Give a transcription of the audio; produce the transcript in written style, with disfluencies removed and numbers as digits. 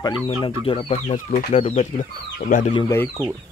4, 5, 6, 7, 8, 9, 10, 11, 12, 13, 14, ada 15 ekor.